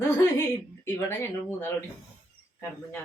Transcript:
ഇവിടെ ഞങ്ങൾ മൂന്നാളോടി കിടന്നു. ഞാൻ.